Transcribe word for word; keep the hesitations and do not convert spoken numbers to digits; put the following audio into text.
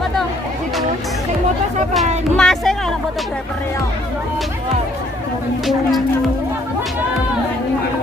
Foto. Sing moto sapa? Mas kalau fotografer ya.